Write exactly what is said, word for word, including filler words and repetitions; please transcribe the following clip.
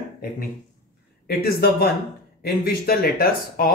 Technique. It is the one in which the letters of